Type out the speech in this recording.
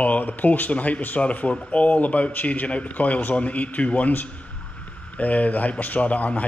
The post on the Hyperstrada forum all about changing out the coils on the 821s, the Hyperstrada and the